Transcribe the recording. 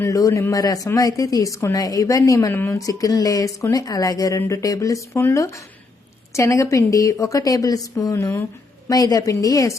నిమ్మరసం అయితే తీసుకున్నా. ఇవన్నీ మనము చికెన్లో వేసుకుని, అలాగే 2 టేబుల్ స్పూన్లు శనగపిండి, 1 టేబుల్ స్పూను మైదాపిండి.